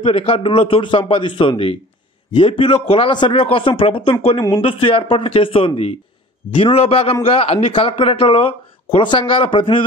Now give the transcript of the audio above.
రికార్డుల్లో చోటు సంపాదిస్తోంది. ఏపీలో కులాల సర్వే కోసం ప్రభుత్వం కొన్ని ముందస్తు ఏర్పాట్లు చేస్తోంది. దీనిలో భాగంగా అన్ని కలెక్టరేట్లలో కుల సంఘాల ప్రతినిధులు.